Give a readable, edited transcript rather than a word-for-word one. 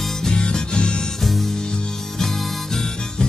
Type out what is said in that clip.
(no speech)